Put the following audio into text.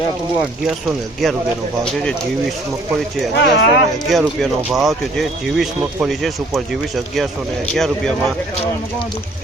1111 રૂપિયાનો ભાવ છે. જીવીસ મગફળી છે, 1111 રૂપિયાનો ભાવ થયો છે. જીવીસ મગફળી છે, સુપર જીવીસ, 1111 રૂપિયામાં.